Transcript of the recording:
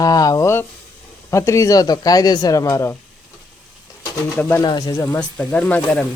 હા હો, ભત્રીજો તો કાયદેસર અમારો. એ તો બનાવે છે જો મસ્ત ગરમા ગરમ.